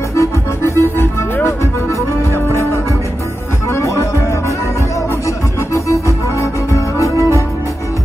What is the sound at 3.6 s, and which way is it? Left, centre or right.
Music, left.